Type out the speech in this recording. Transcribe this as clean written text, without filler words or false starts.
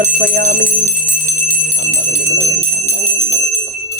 సమర్పయామి. అమ్మ వెలుగులో ఎంత అందంగా ఉందో.